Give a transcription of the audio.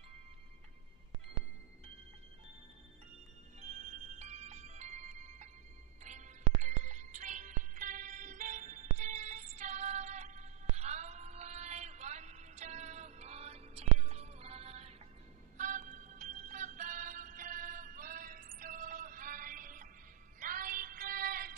Twinkle, twinkle, little star, how I wonder what you are. Up above the world so high, like a